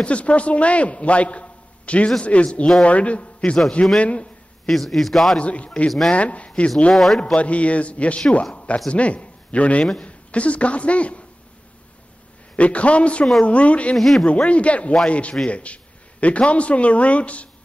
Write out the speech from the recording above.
It's his personal name. Like, Jesus is Lord. He's a human. He's God. He's man. He's Lord, but he is Yeshua. That's his name. Your name. This is God's name. It comes from a root in Hebrew. Where do you get YHVH? It comes from the root.